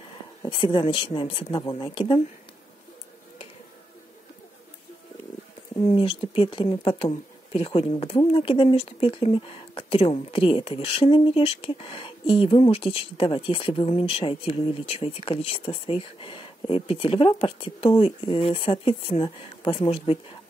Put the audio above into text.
Всегда начинаем с одного накида между петлями, потом переходим к двум накидам между петлями, к трем. 3 — это вершина мережки, и вы можете чередовать. Если вы уменьшаете или увеличиваете количество своих петель в раппорте, то, соответственно, у вас может быть